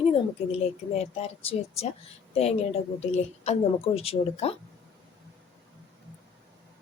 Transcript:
ഇനി നമുക്കിതിലേക്ക് നേരത്തെ അരച്ചു വെച്ച തേങ്ങയുടെ കൂട്ടില്ലേ, അത് നമുക്ക് ഒഴിച്ചു കൊടുക്കാം.